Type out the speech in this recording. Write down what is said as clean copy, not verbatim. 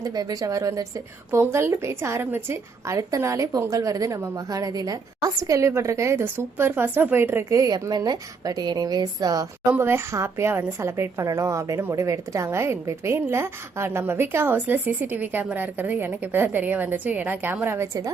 Baby shower வந்துடுச்சு. பொங்கல்னு பேச்ச ஆரம்பிச்சு அடுத்த நாளே பொங்கல் வருது நம்ம மகாநதியில. ஃபாஸ்ட் கேள்விப்பட்டிருக்கேன், இது சூப்பர் ஃபாஸ்ட்டாக போயிட்டு இருக்கு எம்என்னு. பட் எனிவேஸ் ரொம்பவே ஹாப்பியாக வந்து செலிப்ரேட் பண்ணணும் அப்படின்னு முடிவு எடுத்துட்டாங்க. இன் பிட்வீனில் நம்ம விகா ஹவுஸில் சிசிடிவி கேமரா இருக்கிறது எனக்கு இப்போ தான் தெரிய வந்துச்சு. ஏன்னா கேமரா வச்சு தான்.